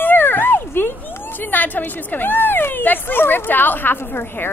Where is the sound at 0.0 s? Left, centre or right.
Left.